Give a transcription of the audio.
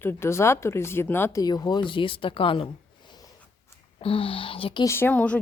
Тут дозатор і з'єднати його зі стаканом. Які ще можуть